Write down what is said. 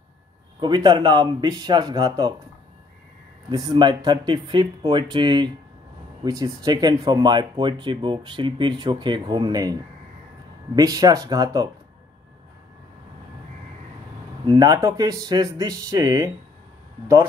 কবিতার নাম বিশ্বাসঘাতক। This is my 35th poetry which is taken from my poetry book শিল্পীর চোখে ঘুম নেই। বিশ্বাসঘাতক। নাটকের শেষ দৃশ্যে।